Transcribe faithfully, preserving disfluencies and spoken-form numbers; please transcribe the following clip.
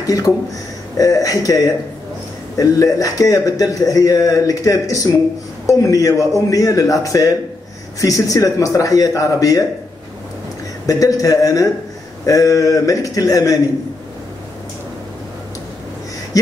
نحكي لكم حكاية. الحكاية بدلت، هي الكتاب اسمه أمنية وأمنية للأطفال في سلسلة مسرحيات عربية، بدلتها أنا ملكة الأماني.